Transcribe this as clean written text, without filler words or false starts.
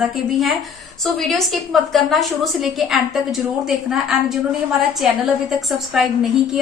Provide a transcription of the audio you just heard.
के भी हैं। So video skip मत करना, शुरू से लेके एंड तक जरूर देखना। एंड जिन्होंने हमारा चैनल अभी तक सब्सक्राइब नहीं किया।